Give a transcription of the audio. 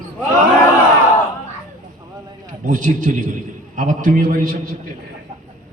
মসজিদ তৈরি করে। আবার তুমি আবার হিসাব করতে।